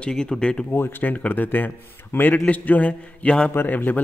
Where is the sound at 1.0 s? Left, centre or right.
Left.